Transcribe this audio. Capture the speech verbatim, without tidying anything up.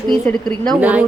Piece எடுக்கிறீங்கன்னா ஒரு.